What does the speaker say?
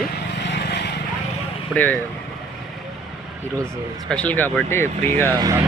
ఇప్పుడే ఈరోజు స్పెషల్ కాబట్టి ఫ్రీగా.